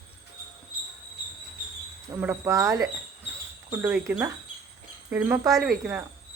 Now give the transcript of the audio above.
നമ്മുടെ പാല് കൊണ്ടുവയ്ക്കുന്ന മിൽമപ്പാൽ വയ്ക്കുന്ന.